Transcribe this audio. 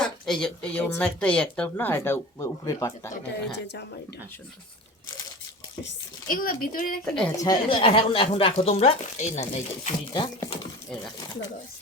এই যে অন্য একটা, এই একটা না, এটা উপরের পাটটা। এটা এই যে জামা এটা। হ্যাঁ, সুন্দর। এগুলো ভিতরে রাখি। আচ্ছা, এখন এখন রাখো তোমরা। এই না, এই যে চুড়িটা এই রাখো।